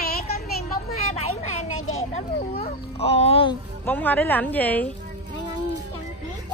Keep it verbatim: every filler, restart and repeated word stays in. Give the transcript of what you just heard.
Mẹ, con tìm bông hoa bảy màu này đẹp lắm luôn á. Ồ, bông hoa để làm gì? Mẹ con trang trí.